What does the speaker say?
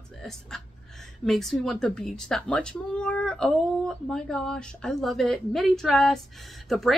This makes me want the beach that much more. Oh my gosh, I love it. Midi dress. The brand.